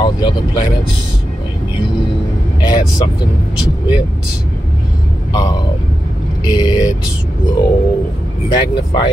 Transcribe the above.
All the other planets, when you add something to it, it will magnify.